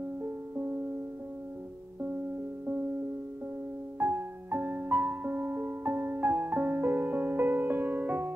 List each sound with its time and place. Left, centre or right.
4.0 s music: right